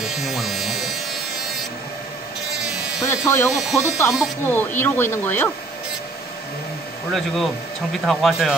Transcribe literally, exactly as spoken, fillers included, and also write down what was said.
십육만 원이요. 근데 저 영어 겉옷도 안 벗고 이러고 있는 거예요? 원래 지금 장비 타고 하셔야.